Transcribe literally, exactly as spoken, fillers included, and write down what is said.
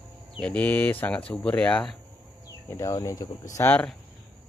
Jadi sangat subur ya. Ini daunnya cukup besar.